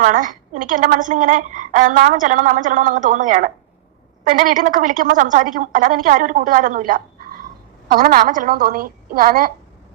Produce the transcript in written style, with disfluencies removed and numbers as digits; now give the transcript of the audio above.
എനിക്ക് എന്റെ മനസ്സിലിങ്ങനെ നാമം ചെല്ലണം നാമം ചെല്ലണം എന്നങ്ങ് തോന്നുകയാണ്. അപ്പൊ എന്റെ വീട്ടിൽ നിന്നൊക്കെ വിളിക്കുമ്പോൾ സംസാരിക്കും, അല്ലാതെ എനിക്ക് ആരും ഒരു കൂട്ടുകാരൊന്നുമില്ല. അങ്ങനെ നാമം ചെല്ലണമെന്ന് തോന്നി. ഞാന്.